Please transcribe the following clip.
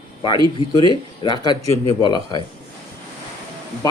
বাড়ির ভিতরে রাখার জন্যে বলা হয়।